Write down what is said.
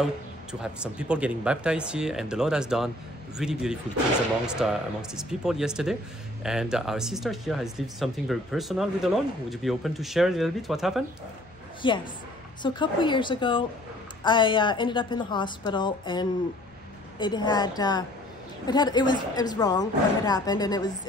To have some people getting baptized here, and the Lord has done really beautiful things amongst these people yesterday. And our sister here has lived something very personal with the Lord. Would you be open to share a little bit what happened? Yes. So a couple years ago, I ended up in the hospital, and it was wrong what had happened, and it was